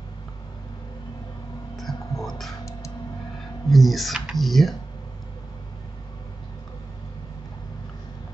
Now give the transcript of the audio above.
Так вот, вниз Е.